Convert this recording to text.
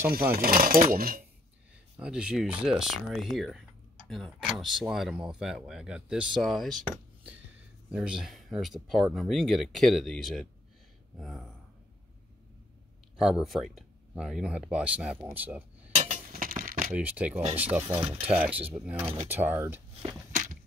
Sometimes you can pull them. I just use this right here, and I kind of slide them off that way. I got this size. There's the part number. You can get a kit of these at Harbor Freight. You don't have to buy Snap-on stuff. I used to take all the stuff on with taxes, but now I'm retired.